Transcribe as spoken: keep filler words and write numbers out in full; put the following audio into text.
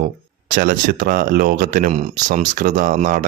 ചലച്ചിത്ര ലോകത്തിനും സംസ്കൃത നാടക.